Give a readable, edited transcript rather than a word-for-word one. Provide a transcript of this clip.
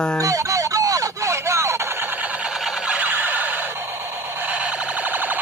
Go, go, go!